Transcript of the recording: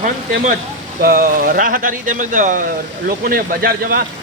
તેમજ રાહદારી તેમજ લોકોને બજાર જવા.